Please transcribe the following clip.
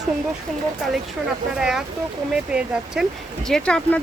সুন্দর সুন্দর কালেকশন আপনারা এত কমে পেয়ে যাচ্ছেন, যেটা আপনাদের।